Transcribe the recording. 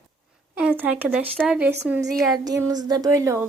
Evet arkadaşlar, resmimizi yaydığımızda böyle oldu.